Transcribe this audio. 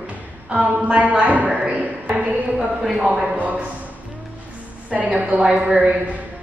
My library. I'm thinking of putting all my books, setting up the library.